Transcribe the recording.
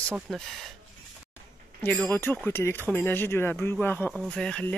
Il y a le retour côté électroménager de la bouilloire en verre.